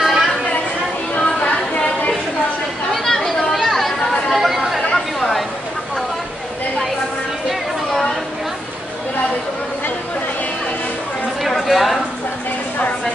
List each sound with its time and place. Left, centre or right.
0.0 s chatter: centre
1.1 s chatter: left
2.9 s chatter: centre
7.4 s chatter: centre
11.4 s a sound: centre